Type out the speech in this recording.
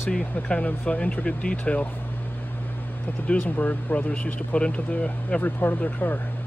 See the kind of intricate detail that the Duesenberg brothers used to put into every part of their car.